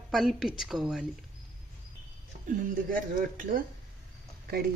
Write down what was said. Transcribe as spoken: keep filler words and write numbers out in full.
పల్పించుకోవాలి. ముందుగా రోట్లో కడిగి.